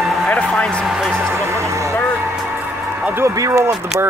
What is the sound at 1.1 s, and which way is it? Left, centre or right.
Speech, right.